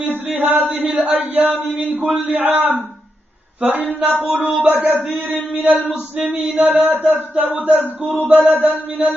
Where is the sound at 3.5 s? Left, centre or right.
Right.